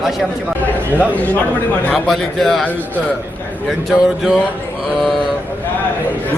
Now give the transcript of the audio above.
अशी आमची मागणी. महापालिकेचे आयुक्त यांच्यावर जो